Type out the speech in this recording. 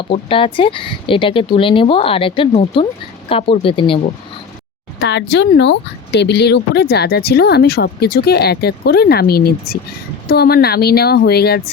কাপড়টা আছে এটাকে তুলে নেব আর একটা নতুন কাপড় পেতে নেব। তার জন্য টেবিলের উপরে যা যা ছিল আমি সব কিছুকে এক এক করে নামিয়ে নিচ্ছি। তো আমার নামিয়ে নেওয়া হয়ে গেছে।